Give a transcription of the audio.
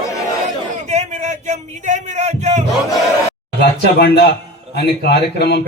ఇదేమి రాజ్యం, ఇదేమి రాజ్యం. రచ్చబండ అనే కార్యక్రమం.